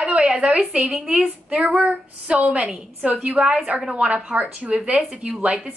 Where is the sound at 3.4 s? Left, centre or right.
Centre.